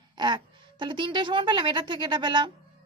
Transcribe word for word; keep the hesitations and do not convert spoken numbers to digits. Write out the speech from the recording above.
এক। তাহলে তিনটে সমান পেলাম, এটার থেকে এটা পেলাম।